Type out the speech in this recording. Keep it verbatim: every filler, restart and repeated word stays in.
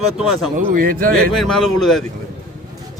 तुम्हाला सांगतो, एक मिनिट मला बोलू द्या आधी.